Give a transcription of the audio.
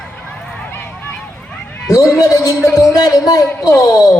ลุ้นว่าจะยิงประตูได้หรือไม่ โอ้